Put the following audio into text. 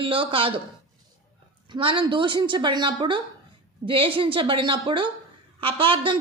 కాదు. మనం దూషించబడినప్పుడు, ద్వేషించబడినప్పుడు, అపార్థం.